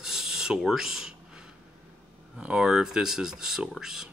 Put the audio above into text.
Source or if this is the source.